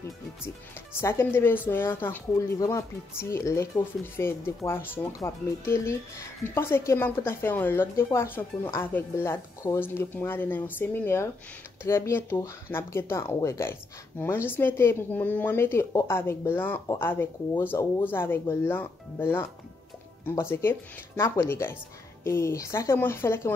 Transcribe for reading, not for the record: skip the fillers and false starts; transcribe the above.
Pi piti. Sa ke m te bezwen an, tankou li vrèman piti, lè ke ou fin fè dekorasyon, ou kapab mete li. M panse ke m ap gentan fè yon lòt dekorasyon pou nou avèk blad, koz m gen pou mwen ale nan yon seminè trè byento, n ap gentan wè, guys. Mwen jis mete, mwen mete ò avèk blan, ò avèk woz, woz avèk blan, blan. M panse ke n ap wè li, guys. E sa ke mwen fè lè ke mwen.